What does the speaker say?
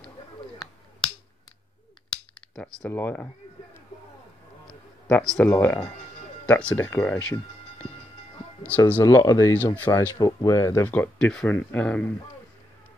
That's the lighter. That's the lighter. That's the decoration. So there's a lot of these on Facebook where they've got different